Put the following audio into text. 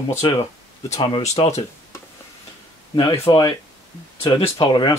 Whatsoever. The timer has started. Now if I turn this pole around,